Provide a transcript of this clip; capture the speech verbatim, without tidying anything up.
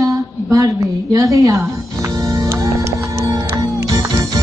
Barve. Here they are.